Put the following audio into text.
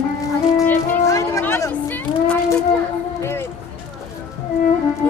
Haydi bakalım. Evet.